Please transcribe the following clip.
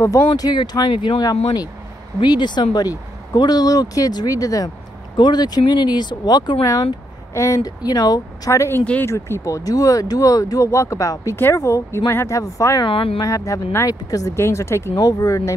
But volunteer your time if you don't got money. Read to somebody. Go to the little kids, read to them. Go to the communities, walk around, and, you know, try to engage with people. Do a walkabout. Be careful. You might have to have a firearm. You might have to have a knife because the gangs are taking over and they